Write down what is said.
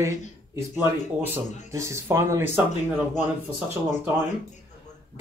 Is bloody awesome. This is finally something that I've wanted for such a long time.